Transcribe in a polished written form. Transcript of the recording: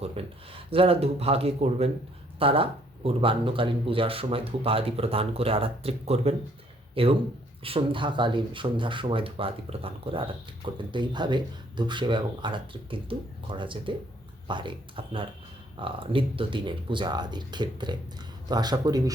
করবেন। যারা দুভাগে করবেন তারা পূর্বাহ্নকালীন পূজার সময় ধূপ আদি প্রদান করে আরাত্রিক করবেন এবং সন্ধ্যার সময় ধূপাদি প্রদান করে আরাত্রিক করবেন। তো এইভাবে ধূপ সেবা এবং আরাত্রিক কিন্তু করা যেতে পারে আপনার নিত্যদিনের পূজা আদির ক্ষেত্রে। তো আশা করি।